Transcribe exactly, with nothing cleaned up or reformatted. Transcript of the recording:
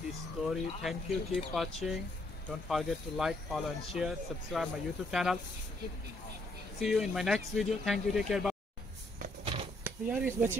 This story. Thank you. Keep watching. Don't forget to like, follow and share. Subscribe my YouTube channel. See you in my next video. Thank you. Take care. Bye. यार इस बच्ची।